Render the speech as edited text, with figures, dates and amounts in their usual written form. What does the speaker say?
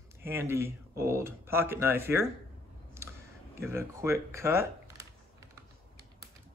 Handy old pocket knife here. Give it a quick cut.